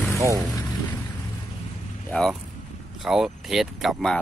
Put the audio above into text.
โอ้ เดี๋ยวเขาเทสกลับมา